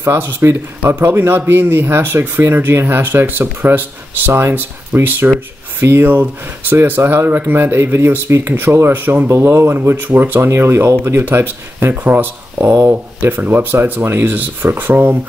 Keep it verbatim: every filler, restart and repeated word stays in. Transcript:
Faster speed, I'd probably not be in the hashtag free energy and hashtag suppressed science research field. So yes, I highly recommend a video speed controller as shown below, and which works on nearly all video types and across all different websites. The one I use is for Chrome.